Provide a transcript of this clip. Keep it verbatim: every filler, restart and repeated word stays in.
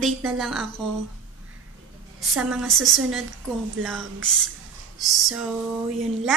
Update na lang ako sa mga susunod kong vlogs. So, yun lang.